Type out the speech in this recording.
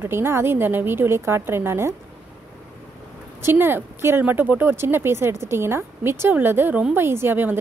விட்டுட்டிங்கன்னா அது இந்த வீடியோலேயே காட்டுறேன் நான். சின்ன கீரல் மட்டும் போட்டு ஒரு சின்ன பீஸை எடுத்துட்டிங்கன்னா மிச்சம் உள்ளது ரொம்ப ஈஸியாகவே வந்து.